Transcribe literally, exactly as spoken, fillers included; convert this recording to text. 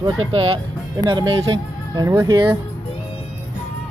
Look at that. Isn't that amazing? And we're here.